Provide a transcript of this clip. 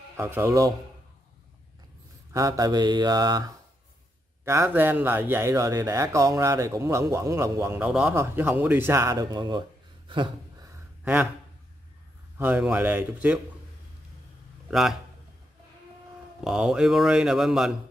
Thật sự luôn ha. Tại vì cá gen là vậy rồi thì đẻ con ra thì cũng lẫn quẩn lòng quần đâu đó thôi, chứ không có đi xa được mọi người. Ha, hơi ngoài lề chút xíu. Rồi, bộ Ivory này bên mình.